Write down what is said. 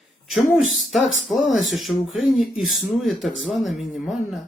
Чомусь так склалося, що в Україні існує так звана мінімальна